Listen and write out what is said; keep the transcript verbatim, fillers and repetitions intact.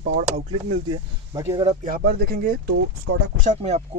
Power outlet मिलती है। बाकी अगर आप यहाँ पर देखेंगे तो स्कोडा कुशाक में आपको।